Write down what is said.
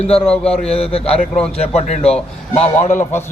రావు గారు ఏదైతే కార్యక్రమం చేపట్టిండో మా వాడలో ఫస్ట్.